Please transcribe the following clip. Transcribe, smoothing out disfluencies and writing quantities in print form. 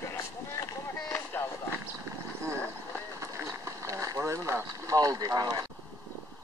このような。